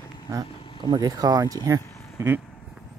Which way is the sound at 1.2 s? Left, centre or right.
Right.